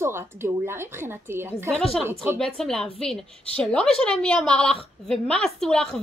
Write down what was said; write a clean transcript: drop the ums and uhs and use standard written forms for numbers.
בשורת גאולה מבחינתי. וזה מה שאנחנו צריכות בעצם להבין, שלא משנה מי אמר לך ומה עשו לך.